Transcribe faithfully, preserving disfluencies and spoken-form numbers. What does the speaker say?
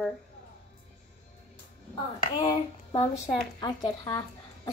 Uh, and Mom said I could have a